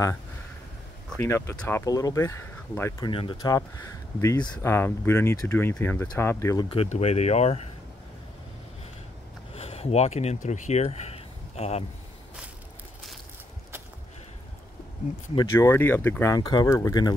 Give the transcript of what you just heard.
Clean up the top a little bit, light pruning on the top. These, we don't need to do anything on the top. They look good the way they are. Walking in through here, majority of the ground cover we're going to